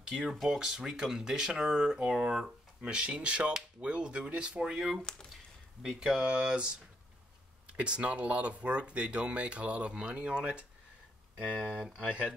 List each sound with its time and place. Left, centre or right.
0.4 s speech: centre